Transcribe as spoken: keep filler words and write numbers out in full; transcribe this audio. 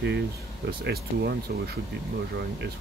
That's S two one, so we should be measuring S.